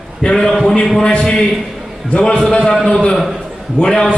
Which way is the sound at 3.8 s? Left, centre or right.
Centre.